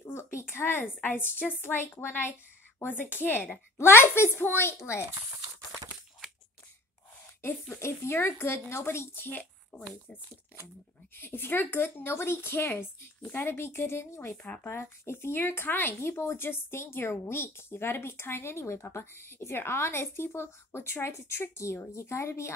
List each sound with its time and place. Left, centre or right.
0.0 s a woman's voice: left
7.8 s speech: left
11.1 s speech: left
14.3 s a woman's voice: left
14.7 s speech: left